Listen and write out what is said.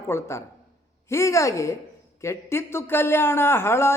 ಮಾಡ್ಕೊಳ್ತಾರೆ. ಹೀಗಾಗಿ ಕೆಟ್ಟಿತ್ತು ಕಲ್ಯಾಣ ಹಳ.